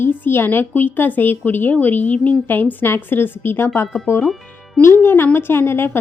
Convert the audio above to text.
ஈஸியான குயிக்காக செய்யக்கூடிய ஒரு evening time snacks recipe தான் பார்க்க போகிறோம். நீங்கள் நம்ம சேனலை